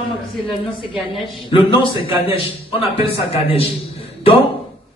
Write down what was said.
Le nom c'est Ganesh. Le nom c'est Ganesh. On appelle ça Ganesh. Donc,